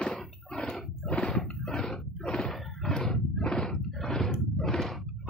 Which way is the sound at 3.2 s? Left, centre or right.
Centre.